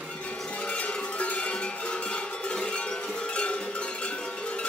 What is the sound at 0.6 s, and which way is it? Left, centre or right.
Cowbell, left.